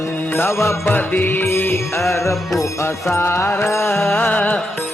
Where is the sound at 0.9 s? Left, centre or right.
Left.